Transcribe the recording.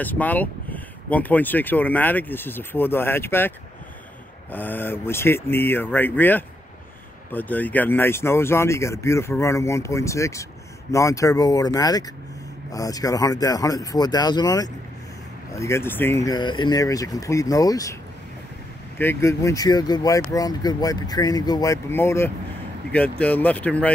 S model, 1.6 automatic. This is a four-door hatchback. Was hit in the right rear, but you got a nice nose on it. You got a beautiful running 1.6 non-turbo automatic. It's got 104,000 on it. You got this thing in there as a complete nose. Okay, good windshield, good wiper arms, good wiper training, good wiper motor. You got left and right.